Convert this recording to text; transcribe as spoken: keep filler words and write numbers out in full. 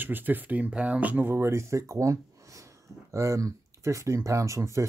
This was fifteen pounds, another really thick one. Um, fifteen pounds from Fifth.